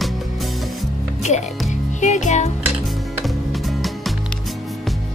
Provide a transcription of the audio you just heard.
Good. Here you go.